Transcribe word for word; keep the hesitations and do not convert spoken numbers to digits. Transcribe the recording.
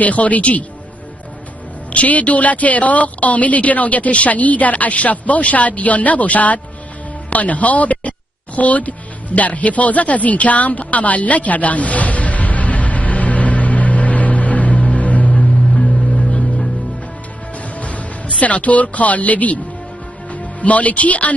خارجی. چه دولت عراق عامل جنایت شنیع در اشرف باشد یا نباشد، آن‌ها به خود در حفاظت از این کمپ عمل نکردند. سناتور کارل لوین: مالکی.